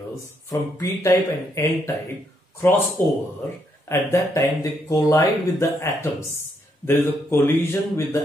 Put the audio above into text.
From p-type and n-type cross over, at that time they collide with the atoms. There is a collision with the